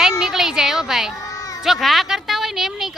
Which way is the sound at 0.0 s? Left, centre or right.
Centre.